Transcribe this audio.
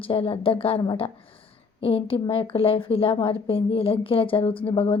చేయాలో అర్థం కాదనమాట. ఏంటి మా యొక్క లైఫ్ ఇలా మారిపోయింది, ఎలా జరుగుతుంది భగవంతుడు.